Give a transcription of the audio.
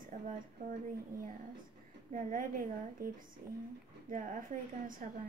About 14 years. The Libearga lives in the African savanna.